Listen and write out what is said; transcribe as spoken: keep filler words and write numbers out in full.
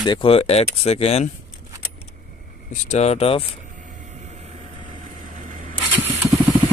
देखो एक second, start off.